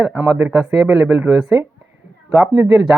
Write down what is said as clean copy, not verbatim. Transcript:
আমাদের কাছে অ্যাভেলেবেল রয়েছে। তো আপনাদের।